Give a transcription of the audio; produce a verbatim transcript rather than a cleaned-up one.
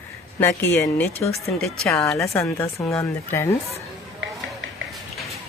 నాకు ఇవన్నీ చూస్తుంటే చాలా సంతోషంగా ఉంది ఫ్రెండ్స్.